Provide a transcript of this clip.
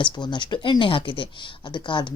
ಸ್ಪೂನಷ್ಟು ಎಣ್ಣೆ ಹಾಕಿದೆ. ಅದಕ್ಕಾದ.